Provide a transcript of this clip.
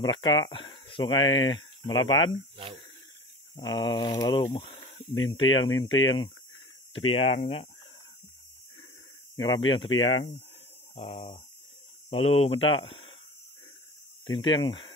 Meraka Sungai Melaban lalu ninting-ninting tebiang nya, ngerambing tebiang lalu meda tinting.